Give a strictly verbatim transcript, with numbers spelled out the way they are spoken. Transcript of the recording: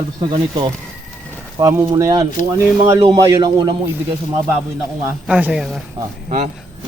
Talbos na ganito. Kuha mo muna yan. Kung ano yung mga luma, yun ang una mong ibigay sa mga baboy na kung ha. Ah, sige na. Ah, ha?